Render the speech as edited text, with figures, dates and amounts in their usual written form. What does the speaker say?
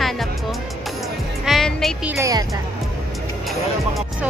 Hanap ko. And may pila yata. So,